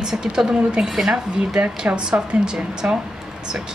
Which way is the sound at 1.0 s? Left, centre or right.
Centre.